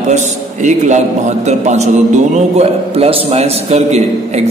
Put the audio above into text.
बस 1,72,500। तो दोनों को प्लस माइनस करके।